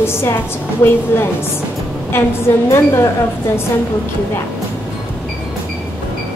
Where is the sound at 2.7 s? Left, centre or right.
Left.